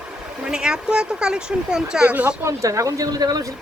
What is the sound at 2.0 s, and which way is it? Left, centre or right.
Speech, right.